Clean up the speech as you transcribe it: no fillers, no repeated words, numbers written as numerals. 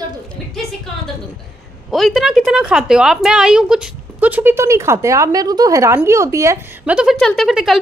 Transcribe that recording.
मिठ्ठे से कहाँ दर्द होता है? वो इतना कितना खाते हो आप? मैं आई हूँ, कुछ कुछ भी तो नहीं खाते आप। मेरे को तो हैरानगी होती है। मैं तो फिर चलते फिरते कल।